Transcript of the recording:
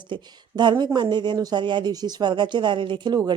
धार्मिक मान्यतेनुसार या दिवशी स्वर्गाचे दारे देखील उघडले.